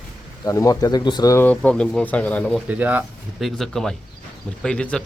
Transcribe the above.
आणि मोत्याचा एक दुसरं प्रॉब्लेम पण सांगायला लागला, मोत्याच्या इथं एक जखम आहे, म्हणजे पहिलीच जखम.